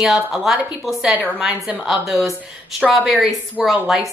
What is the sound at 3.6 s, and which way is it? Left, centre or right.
Speech, centre.